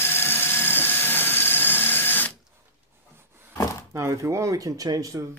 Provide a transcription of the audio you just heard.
Now if you want, we can change the